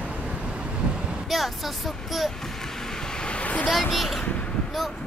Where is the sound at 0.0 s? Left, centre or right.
Right.